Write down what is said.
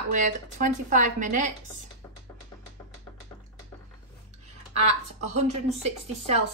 With 25 minutes at 160 Celsius.